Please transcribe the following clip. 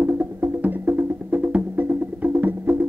(no speech)